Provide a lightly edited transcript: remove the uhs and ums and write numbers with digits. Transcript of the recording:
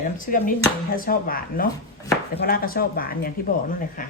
น้ำเชื่อมนิดนึงถ้าชอบหวานเนาะแต่พอล่าก็ชอบหวานอย่างที่บอกนั่นแหละค่ะ